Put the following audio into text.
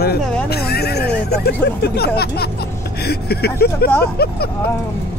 இந்த வேலையை வந்து தப்பு சொல்ல முடியாது, கஷ்டம்தான்.